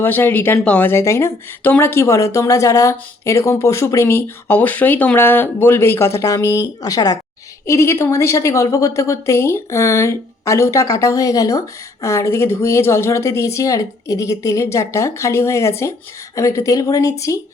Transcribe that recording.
ভালোবাসার রিটার্ন পাওয়া যায়, তাই না? তোমরা কি বলো? তোমরা যারা এরকম পশুপ্রেমী অবশ্যই তোমরা বলবে এই কথাটা, আমি আশা রাখি। এদিকে তোমাদের সাথে গল্প করতে করতেই আলুটা কাটা হয়ে গেল, আর ওদিকে ধুয়ে জল ঝরাতে দিয়েছি, আর এদিকে তেলের জারটা খালি হয়ে গেছে, আমি একটু তেল ভরে নিচ্ছি।